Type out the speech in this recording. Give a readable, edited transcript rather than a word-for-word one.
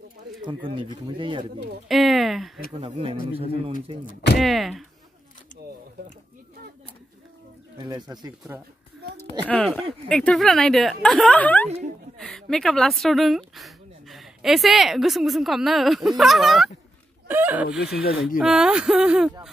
खनखननि बिगुमै जायो आरो बेयो। ए। खनखना बुंनायमोन नोंसाजों न'नि जायोमोन। ए। नैलाय सासे एक्टरा। औ एक्टरफोरा नायदो मेकाप लास्रावदों एसे गोसोम गोसोम खालामना हो। गोसोम जादों।